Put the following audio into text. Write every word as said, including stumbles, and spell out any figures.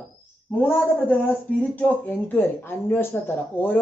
മൂന്നാമത്തെ പ്രത്യേകത spirit of enquiry, അന്വേഷണത്തരം. ഓരോ.